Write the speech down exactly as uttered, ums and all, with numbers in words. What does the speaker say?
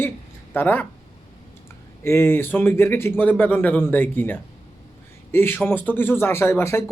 তারা এই শ্রমিকদেরকে ঠিকমতো বেতন টেতন দেয় কি না, এই সমস্ত কিছু যাচাই বাছাই।